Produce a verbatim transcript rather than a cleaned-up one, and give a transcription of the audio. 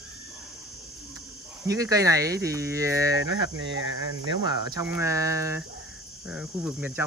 Những cái cây này thì nói thật thì nếu mà ở trong khu vực miền trong.